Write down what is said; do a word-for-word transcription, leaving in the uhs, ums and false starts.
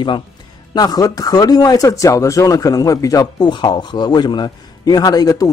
方。那合合另外一侧角的时候呢，可能会比较不好合，为什么呢？因为它的一个度。